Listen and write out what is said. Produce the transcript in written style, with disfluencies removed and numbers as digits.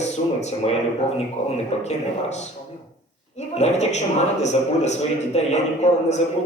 Сунуться, моя любов ніколи не покине вас. Навіть якщо мати забуде своїх дітей, я ніколи не забуду.